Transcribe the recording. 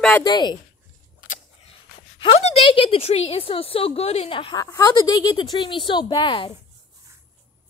Bad day. How did they get to treat Israel so good, and how did they get to treat me so bad?